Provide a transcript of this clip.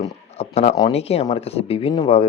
আপনারা অনেকেই আমার কাছে বিভিন্নভাবে।